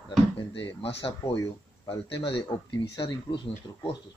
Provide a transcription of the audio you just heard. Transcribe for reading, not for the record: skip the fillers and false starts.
De repente más apoyo para el tema de optimizar incluso nuestros costos.